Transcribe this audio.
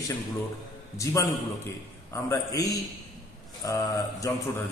জীবাণুগুলোকে আমরা এই যন্ত্রটা।